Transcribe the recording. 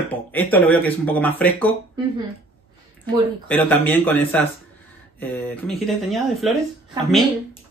Esto lo veo que es un poco más fresco. Muy rico. Pero también con esas... ¿qué me dijiste que tenía de flores? Jazmín.